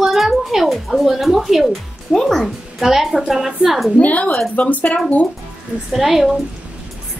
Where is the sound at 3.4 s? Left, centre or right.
Centre.